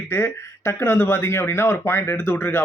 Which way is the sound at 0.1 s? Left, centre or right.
Left.